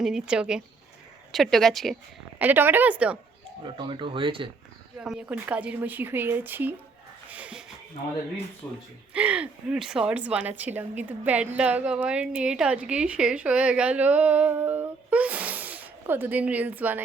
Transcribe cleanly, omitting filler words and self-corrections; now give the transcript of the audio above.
দিচ্ছে ওকে, ছোট্ট গাছকে। এটা টমেটো গাছ তো? ওটা টমেটো হয়েছে। আমি এখন কাজের মাসি হয়ে গেছি। আমাদের রিলস চলছে। শর্টস বানাচ্ছিলাম, কিন্তু ব্যাড লাক, আমার নেট আজকেই শেষ হয়ে গেল। কতদিন রিলস বানাই।